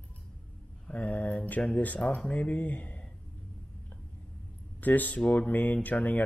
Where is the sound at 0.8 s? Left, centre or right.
Centre.